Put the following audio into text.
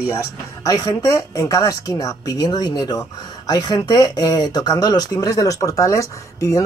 Días. Hay gente en cada esquina pidiendo dinero. Hay gente tocando los timbres de los portales pidiendo.